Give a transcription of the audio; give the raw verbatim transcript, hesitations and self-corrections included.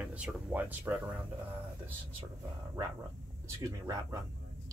It's sort of widespread around uh, this sort of uh, rat run. Excuse me, rat run.